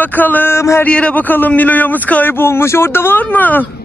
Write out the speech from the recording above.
Bakalım her yere bakalım, Niloya'mız kaybolmuş. Orada var mı?